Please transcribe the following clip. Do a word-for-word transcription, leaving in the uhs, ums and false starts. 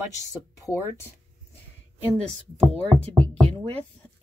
Much support in this board to begin with.